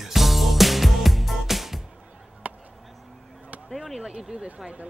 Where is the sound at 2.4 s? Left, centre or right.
Right.